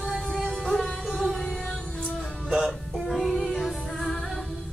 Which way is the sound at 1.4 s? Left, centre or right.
Centre.